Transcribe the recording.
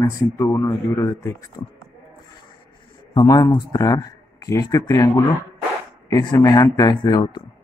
101 del libro de texto. Vamos a demostrar que este triángulo es semejante a este otro.